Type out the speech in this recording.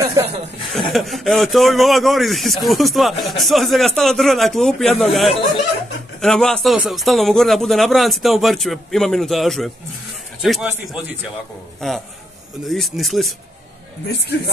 Evo, to mi momak govori iz iskustva, s obzirom da ga stalno drže na klupi jednoga. Ja stalno mu govori da bude na branci, tamo Brčiću ima minutažu. A čekaj, koja si ti pozicija ovako? A, ni slisu.